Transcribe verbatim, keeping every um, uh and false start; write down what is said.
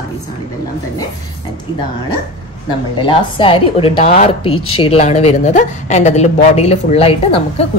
സാരീസാണ് ഇതെല്ലാം തന്നെ. ആൻഡ് ഇതാണ് നമ്മളുടെ ലാസ്റ്റ് സാരി. ഒരു ഡാർക്ക് പീച്ച് ഷെയ്ഡിലാണ് വരുന്നത്. ആൻഡ് അതിൽ ബോഡിയിൽ ഫുള്ളായിട്ട് നമുക്ക്.